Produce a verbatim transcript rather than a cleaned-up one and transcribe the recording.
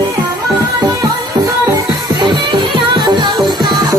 (no speech)